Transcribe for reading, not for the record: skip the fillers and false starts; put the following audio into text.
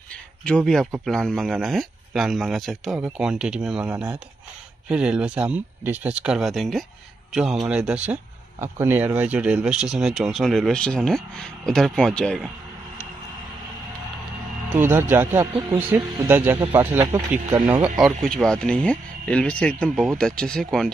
जो भी आपको प्लांट मंगाना है प्लांट मंगा सकते हो। अगर क्वांटिटी में मंगाना है तो फिर रेलवे से हम डिस्पैच करवा देंगे। जो हमारा इधर से आपका नियर बाई जो रेलवे स्टेशन है, Johnson railway station है, उधर पहुंच जाएगा। तो उधर जाके आपको कोई सिर्फ उधर जाके पार्सल आपको पिक करना होगा और कुछ बात नहीं है। रेलवे से एकदम बहुत अच्छे से क्वान्टिटी।